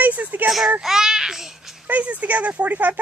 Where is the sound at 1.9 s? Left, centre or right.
Right.